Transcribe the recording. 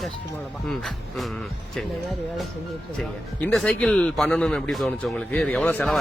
Trust மூலமா. ம் ம் ம். சரிங்க. இந்த மாதிரி வேலை செஞ்சுட்டு இருக்கோம். சரிங்க. இந்த சைக்கிள் பண்ணணும்னு எப்படி தோணுச்சு உங்களுக்கு? இது எவ்வளவு செலவு?